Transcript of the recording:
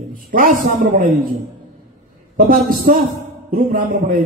Class राम्रो बनाइदिन्छु, तपाईँहरूको स्टाफ रुम राम्रो बनाइदिन्छु।